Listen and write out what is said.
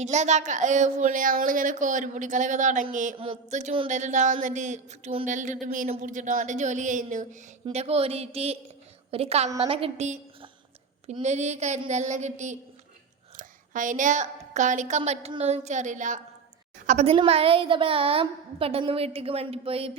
പിന്നെ അതാ ഫുള്ള് ഞങ്ങളിങ്ങനെ കോരി പിടിക്കലൊക്കെ തുടങ്ങി. മുത്ത് ചൂണ്ടലിടാൻ വന്നിട്ട് ചൂണ്ടലിട്ടിട്ട് മീനും പിടിച്ചിട്ട് അവന്റെ ജോലി കഴിഞ്ഞു. എന്റെ കോരിയിട്ട് ഒരു കണ്ണനെ കിട്ടി, പിന്നെ ഒരു കരിന്തലിനെ കിട്ടി. അതിനെ കാണിക്കാൻ പറ്റുന്നുണ്ടോയെന്ന് വെച്ചറിയില്ല. അപ്പം തന്നെ മഴ പെയ്തപ്പോൾ ഞാൻ പെട്ടെന്ന് വീട്ടിലേക്ക് വണ്ടി പോയി.